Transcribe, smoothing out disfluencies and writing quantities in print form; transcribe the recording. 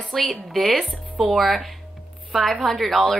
Honestly, this for $500